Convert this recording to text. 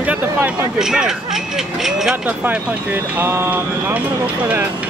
We got the 500 next. We got the 500. Now I'm going to go for that.